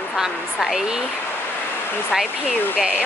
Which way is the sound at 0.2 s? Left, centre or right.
Centre.